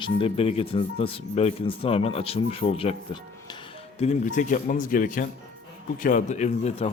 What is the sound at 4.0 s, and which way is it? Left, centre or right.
Speech, left.